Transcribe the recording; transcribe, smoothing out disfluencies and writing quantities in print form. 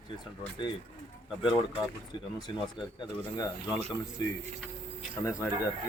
చేసినటువంటి 70 ward corporator Shri గన్నం Srinivas గారికి, అదేవిధంగా జోనల్ కమిషనర్ శ్రీ సన్యాసి నాయుడు గారికి.